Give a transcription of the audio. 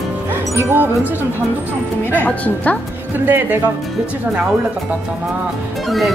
이거 면세점 단독 상품이래. 아, 진짜? 근데 내가 며칠 전에 아울렛 갔다 왔잖아. 근데.